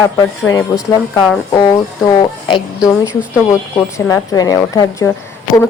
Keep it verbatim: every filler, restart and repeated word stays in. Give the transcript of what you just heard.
তারপর ট্রেনে বসলাম, কারণ ও তো একদমই সুস্থ বোধ করছে না ট্রেনে ওঠার জন্য কোনো।